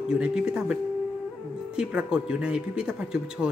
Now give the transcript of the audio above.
อยู่ในพิพิธภัณฑ์ ที่ปรากฏอยู่ในพิพิธภัณฑ์ชุมชน